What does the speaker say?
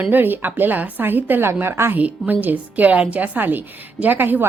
मंडळी, आपल्याला साहित्य लागणार आहे म्हणजेच केळांच्या साली, ज्या काही.